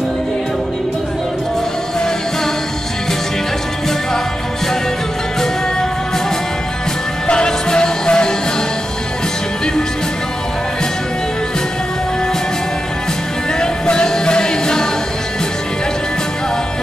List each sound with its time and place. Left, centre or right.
7.2 s music: centre
13.6 s music: centre